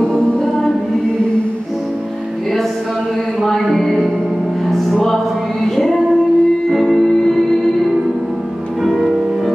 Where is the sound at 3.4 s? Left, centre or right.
Centre.